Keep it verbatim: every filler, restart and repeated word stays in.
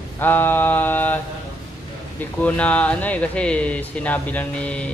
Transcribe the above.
Ah, di ko na ano eh, kasi sinabi lang ni.